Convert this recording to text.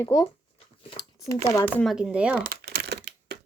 그리고 진짜 마지막인데요.